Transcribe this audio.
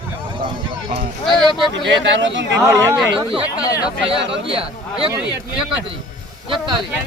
2 41 201 11 21 31.